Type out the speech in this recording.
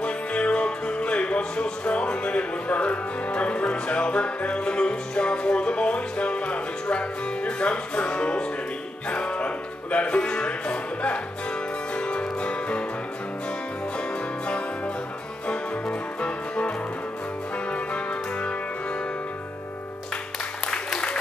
When narrow coulee was so strong that it would burn. From Prince Albert down to Moose Jaw for the boys down by the track. Here comes Herschel's Hemi half ton with that hooch tank on the back.